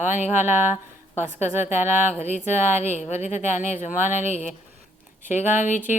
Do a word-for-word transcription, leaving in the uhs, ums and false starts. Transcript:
निघाला. कसकस त्याला घरीच आली. त्वरित त्याने जुमानली. शेगावीची.